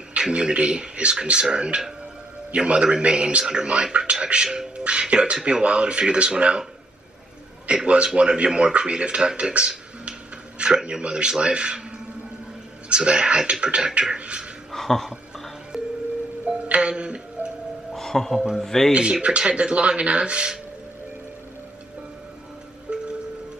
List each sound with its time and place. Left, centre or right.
0.1 s a man's voice: right
7.7 s a man's voice: right
12.9 s a man's voice: right
14.7 s a sound: centre
16.4 s music: right
16.9 s music: right
17.9 s music: centre
18.6 s speech: centre
18.9 s a man's voice: right
22.9 s music: right